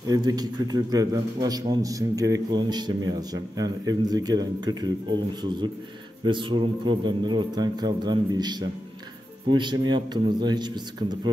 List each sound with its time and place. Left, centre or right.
0.0 s a man's voice: centre